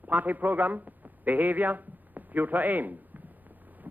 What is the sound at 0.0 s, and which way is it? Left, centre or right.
A man's voice, right.